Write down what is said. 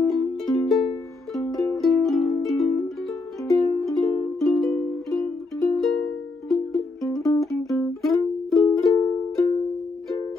(no speech)